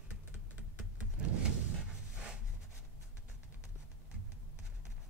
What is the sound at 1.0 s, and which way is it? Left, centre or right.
Power windows, right.